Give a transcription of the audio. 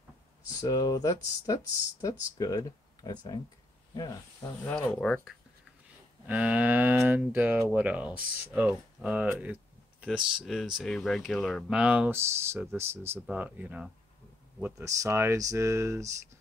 So that's good, I think. Yeah, that'll work. And what else? Oh, this is a regular mouse, so this is about, you know, what the size is.